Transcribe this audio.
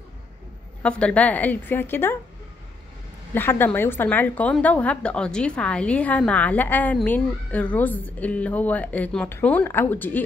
هفضل بقى اقلب فيها كده لحد ما يوصل معايا القوام ده، وهبدا أضيف عليها معلقه من الرز اللي هو مطحون أو دقيق.